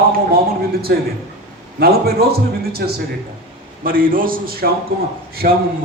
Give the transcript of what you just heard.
మామూలు విందు చేయలేదు, 40 రోజులు విందు చేసాడట. మరి ఈరోజు శ్యామ్.